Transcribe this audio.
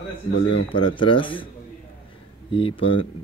Volvemos para atrás y